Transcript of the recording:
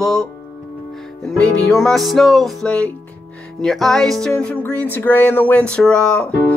And maybe you're my snowflake, and your eyes turn from green to gray in the winter. I'll